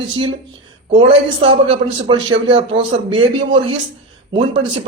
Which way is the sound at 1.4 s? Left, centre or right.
Centre.